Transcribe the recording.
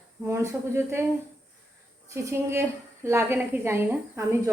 মনসা পুজোতে চিচিঙ্গে লাগে নাকি জানি না, আমি।